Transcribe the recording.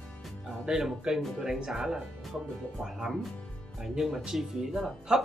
Đây là một kênh mà tôi đánh giá là không được hiệu quả lắm, nhưng mà chi phí rất là thấp.